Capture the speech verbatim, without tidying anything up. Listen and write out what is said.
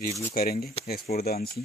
Review करेंगे explore the unseen.